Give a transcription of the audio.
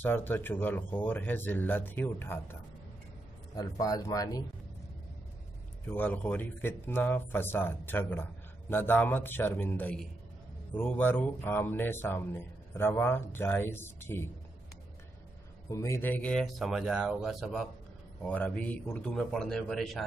अक्सर तो चुगलखोर है ज़िल्लत ही उठाता। अल्फाज मानी: चुगलखोरी, फितना, फसाद, झगड़ा, नदामत, शर्मिंदगी, रूबरू, आमने सामने, रवा, जायज़, ठीक। उम्मीद है कि समझ आया होगा सबक। और अभी उर्दू में पढ़ने में परेशान।